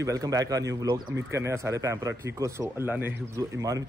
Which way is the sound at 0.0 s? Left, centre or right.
Centre.